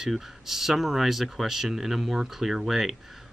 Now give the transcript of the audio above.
To summarize the question in a more clear way.